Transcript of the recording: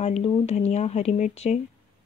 आलू, धनिया, हरी मिर्चें।